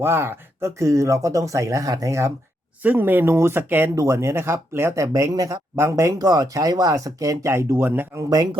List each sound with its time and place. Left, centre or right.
0.0 s speech: right
2.8 s speech: right
3.9 s speech: right
6.2 s speech: right